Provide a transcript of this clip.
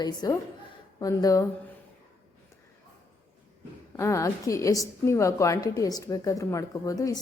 Rice ಒಂದು ಅಕ್ಕಿ ಎಷ್ಟು ನೀವು ಕ್ವಾಂಟಿಟಿ ಎಷ್ಟು ಬೇಕಾದರೂ ಮಾಡ್ಕೋಬೋದು.